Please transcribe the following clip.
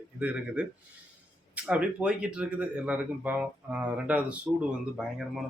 இது இருக்குது. அப்படியே போய்கிட்டு இருக்குது எல்லாருக்கும் பாவம். ரெண்டாவது சூடு வந்து பயங்கரமான.